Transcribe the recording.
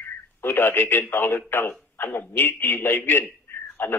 ပိူဝ်ႈတႃႇတေပဵၼ်ပၢင်လိူၵ်ႈတင်ႈ ဢၼ်ဢမ်ႇမီးတီႈလႆႈဝဵၼ်ႉ ဢၼ်ဢမ်ႇ